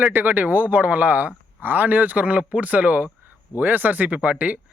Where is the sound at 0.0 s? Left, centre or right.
Right.